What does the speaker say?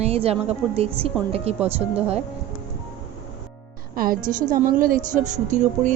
এই জামা কাপড় দেখছি কোনটা কি পছন্দ হয়। আর যেসব জামাগুলো দেখছি সব সুতির ওপরেই।